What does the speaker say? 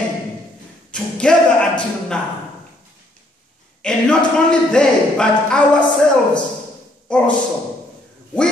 Together until now. And not only they, but ourselves also. We